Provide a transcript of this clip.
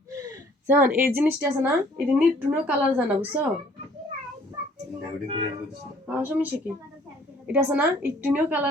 জান, এই জিনিসটা আছে না, এটা নিটুনো কালার জানা, বুঝছো? হ্যাঁ, সমস্যা কি? এটা আছে না, একটুনিও কালার।